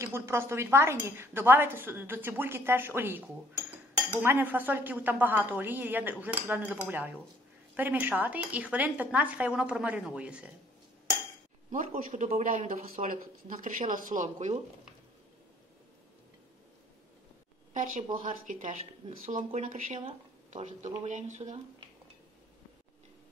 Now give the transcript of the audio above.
Будуть просто відварені, додати до цибульки теж олійку. Бо в мене фасольки там багато олії, я вже сюди не додаю. Перемішати і хвилин 15 хай воно промаринується. Морковочку додаємо до фасольок, накришила соломкою. Перчик болгарський теж соломкою накришила, теж додаємо сюди.